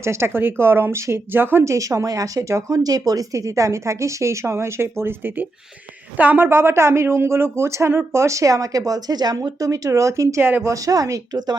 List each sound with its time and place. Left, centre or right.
0.0 s a woman's voice: right
1.6 s a woman's voice: right
10.4 s a woman's voice: right
10.8 s speech: right